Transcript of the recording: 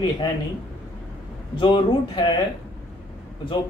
है नहीं। जो रूट है, जो।